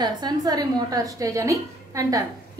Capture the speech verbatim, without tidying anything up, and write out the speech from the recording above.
Sensory motor stage అని అంటారు.